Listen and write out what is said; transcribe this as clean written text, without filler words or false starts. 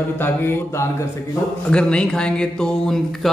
ताकि वो दान कर सके। अगर नहीं खाएंगे तो उनका।